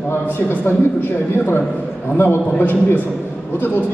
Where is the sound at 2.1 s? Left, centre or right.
Left.